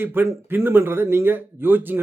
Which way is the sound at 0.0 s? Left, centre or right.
Right.